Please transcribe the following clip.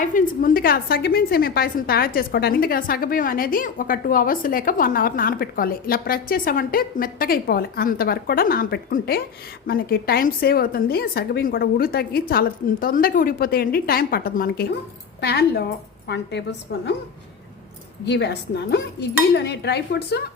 Friends, ముందుగా సగ్గుబియ్యం సేమియా పాయసం తయారు చేసుకోవడానికి ముందుగా సగ్గుబియ్యం అనేది ఒక 2 అవర్స్ లేక 1 అవర్ నానబెట్టుకోవాలి. ఇలా ప్రెస్ చేసామంటే మెత్తగా అయిపోవాలి. అంతవరకు కూడా నానబెట్టుకుంటే మనకి టైం సేవ్ అవుతుంది. సగ్గుబియ్యం కూడా ఉడుతగ్గి చాలా తొందరగా ఉడిపోతాయండి, టైం పట్టదు మనకి. ప్యాన్లో 1 టేబుల్ స్పూన్ గీ వేస్తున్నాను. ఈ గీలోనే డ్రై ఫ్రూట్స్.